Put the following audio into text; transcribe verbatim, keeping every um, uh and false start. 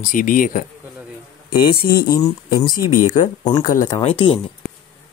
M C B එක. A C in M C B එක on කරලා තමයි තියෙන්නේ.